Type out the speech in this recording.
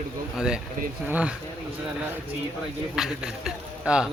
അതെ. നല്ല ചീപ്പ് റേറ്റിൽ ഫുഡ് കിട്ടും. ആ.